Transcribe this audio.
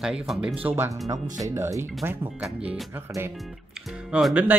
Thấy cái phần đếm số băng nó cũng sẽ để vát một cạnh vậy, rất là đẹp. Rồi đến đây.